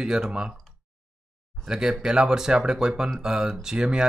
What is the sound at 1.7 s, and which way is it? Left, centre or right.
Speech, centre.